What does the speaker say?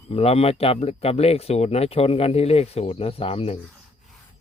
เรามาจับกับเลขสูตรนะ ชนกันที่เลขสูตรนะ31